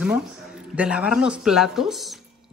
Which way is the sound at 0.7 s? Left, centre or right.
Centre.